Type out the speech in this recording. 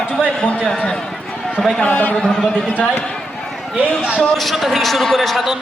জুবাইর মঞ্চে আছেন, সবাইকে আলাদা করে ধন্যবাদ দিতে চাই। এই উৎসব থেকে শুরু করে সাধন।